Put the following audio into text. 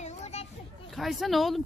Kaysana oğlum.